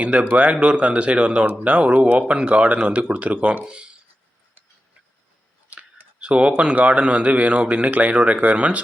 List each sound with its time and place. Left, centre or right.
0.0 s speech: right
5.7 s a sound: right
6.1 s speech: right